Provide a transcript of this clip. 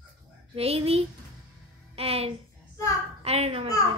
Rayleigh, and I don't know my friend.